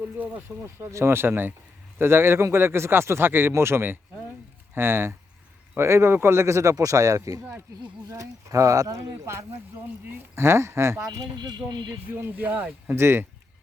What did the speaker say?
করলেও আমার সমস্যা নেই। সমস্যা নেই। তো যাক, এরকম করে কিছু কাজ তো থাকে মৌসুমে। হ্যাঁ, এইভাবে করলে কিছুটা পোষায় আর কি। কিছু পোষায়। হ্যাঁ। পারমেট জন দিই। হ্যাঁ হ্যাঁ। পারমেট জন দিই, জন দেওয়া হয়। জি।